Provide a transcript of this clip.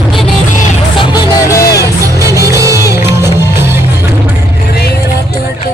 सपने रे सपने मेरे।